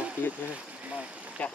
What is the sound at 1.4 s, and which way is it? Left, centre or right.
Speech, left.